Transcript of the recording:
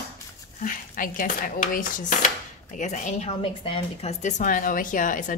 I guess I always just, I guess I anyhow mix them because this one over here is a